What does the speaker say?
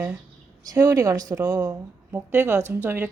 세월이 갈수록 목대가 점점 이렇게.